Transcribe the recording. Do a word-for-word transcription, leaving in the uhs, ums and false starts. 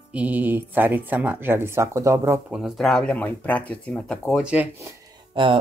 i caricama želim svako dobro, puno zdravlja, mojim pratiocima takođe. E,